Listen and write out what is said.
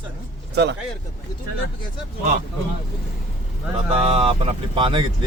चला. काही हरकत नाही, इथून लेफ्ट घ्यायचा. हा. तर आता आपण आपली पानं घेतली.